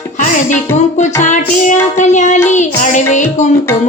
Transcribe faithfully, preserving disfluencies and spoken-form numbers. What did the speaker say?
हळदी कुंकूचा टिळा कल्याली, आडवे कुंकुम.